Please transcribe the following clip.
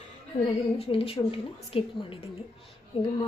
ಹಾಗಾಗಿ ನಾನು ಇಲ್ಲಿ ಶುಂಠಿನ ಸ್ಕಿಪ್ ಮಾಡಿದ್ದೀನಿ. ಈಗ.